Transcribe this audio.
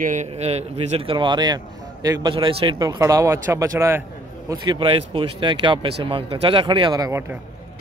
Visit करवा रहे हैं। एक बछड़ा इस साइड पे खड़ा हुआ अच्छा बछड़ा है, उसकी प्राइस पूछते हैं क्या पैसे मांगते हैं। चाचा खड़ी है।